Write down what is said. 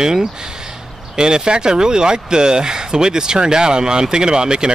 And in fact, I really like the way this turned out. I'm thinking about making a